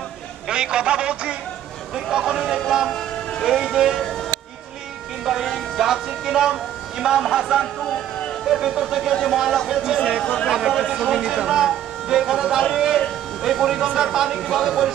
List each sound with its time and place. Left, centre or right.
0.5 s speech: centre
4.0 s music: centre
5.2 s speech: centre
7.8 s speech: centre
8.5 s speech: centre
10.2 s speech: centre
10.5 s speech: centre
12.7 s a sound: centre
13.4 s speech: centre